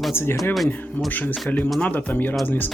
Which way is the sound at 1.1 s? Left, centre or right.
Left.